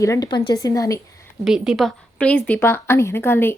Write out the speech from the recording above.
ఇలాంటి పని చేసిందా అని. దీప ప్లీజ్ దీప అని వెనకాలనే.